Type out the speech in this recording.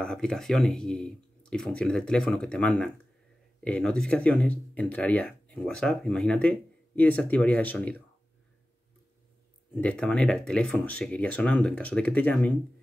Aplicaciones y funciones del teléfono que te mandan notificaciones, entrarías en WhatsApp, imagínate, y desactivarías el sonido. De esta manera el teléfono seguiría sonando en caso de que te llamen.